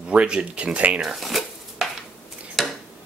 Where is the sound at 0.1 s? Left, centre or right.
Right.